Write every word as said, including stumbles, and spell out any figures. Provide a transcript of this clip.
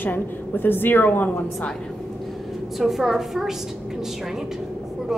With a zero on one side. So for our first constraint, we're going